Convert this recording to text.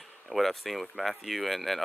And what I've seen with Matthew and